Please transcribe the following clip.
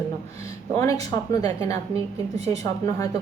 তো অনেক স্বপ্ন দেখেন আপনি, কিন্তু সেই স্বপ্ন হয়তো।